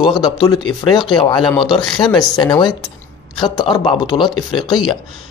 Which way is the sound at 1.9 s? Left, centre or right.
Centre.